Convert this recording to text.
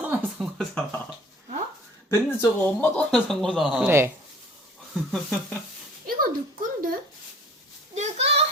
하나 산 거잖아. 어? 밴드 저거 엄마도 하나 산 거잖아. 그래. 이거 내 건데? 내가.